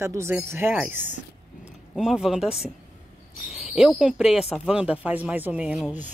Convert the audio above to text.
Tá R$ 200. Uma vanda assim. Eu comprei essa vanda faz mais ou menos